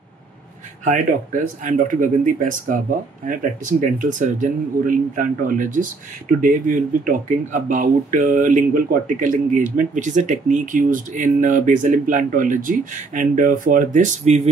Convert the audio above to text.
Hi doctors, I am Dr. Gagandeep S. Gaba. I am a practicing dental surgeon and oral implantologist. Today we will be talking about lingual cortical engagement, which is a technique used in basal implantology. And for this we